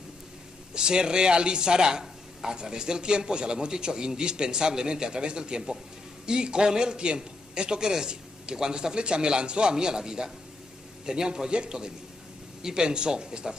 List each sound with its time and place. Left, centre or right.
0.7 s speech: centre